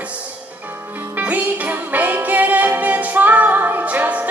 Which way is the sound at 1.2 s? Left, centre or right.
Right.